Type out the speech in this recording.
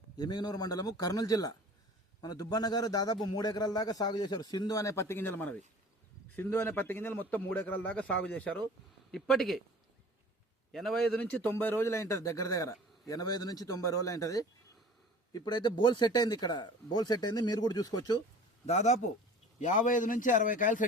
ఎమ్మిగనూరు మండలము, కర్నూలు జిల్లా. మన దుబ్బన్న గారు దాదాపు 3 ఎకరాల దాకా సాగు చేశారు. సింధు అనే పత్తి గింజలు మనవి. సింధు అనే పత్తి గింజలు మొత్తం 3 ఎకరాల దాకా సాగు చేశారు. ఇప్పటికీ 85 నుంచి 90 రోజులు అయింటుంది, దగ్గర దగ్గర 85 నుంచి 90 రోజులు అయింటుంది. ఇప్పుడైతే బోల్ సెట్ అయింది. ఇక్కడ బోల్ సెట్ అయింది, మీరు కూడా చూసుకోవచ్చు. దాదాపు 55 నుంచి 60 కాయలు సెట్.